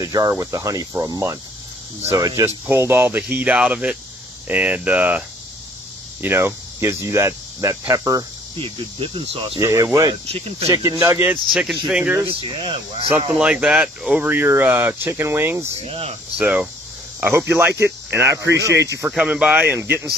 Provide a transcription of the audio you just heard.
The jar with the honey for a month. Nice. So it just pulled all the heat out of it and, you know, gives you that pepper. Be a good dipping sauce. For Yeah, it would. Chicken fingers. Chicken nuggets, chicken fingers. Nuggets, yeah, wow. Something like that over your chicken wings. Yeah. So I hope you like it, and I appreciate you for coming by and getting